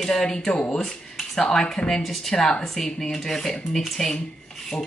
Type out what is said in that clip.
Early doors so I can then just chill out this evening and do a bit of knitting or